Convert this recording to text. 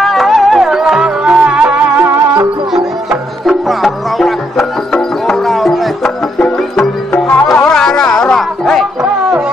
Ora. Hei.